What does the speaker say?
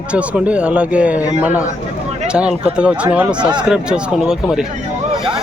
చేసుకోండి. అలాగే మన ఛానల్ కొత్తగా వచ్చిన వాళ్ళు సబ్స్క్రైబ్ చేసుకోండి. ఓకే మరి.